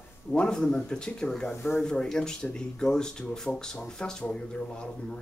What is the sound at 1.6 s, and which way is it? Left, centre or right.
Speech, left.